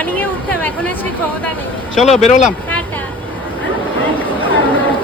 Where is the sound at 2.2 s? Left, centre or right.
Left.